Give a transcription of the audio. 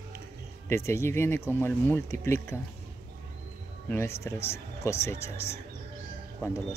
Desde allí viene como Él multiplica nuestras cosechas. Cuando lo